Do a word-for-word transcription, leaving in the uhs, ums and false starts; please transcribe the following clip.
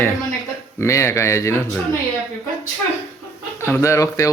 મને મેં કાંઈ હજી નથી કચ્છું નહીં આપ્યું, કચ્છું. અને દર વખતે.